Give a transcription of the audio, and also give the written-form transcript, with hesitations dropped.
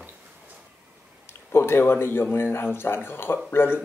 พวกเทวนิยมในทางสารเขาระลึก